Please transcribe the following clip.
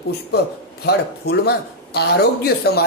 પુષ્પ, ફળ, ફૂલમાં આરોગ્ય સમાય.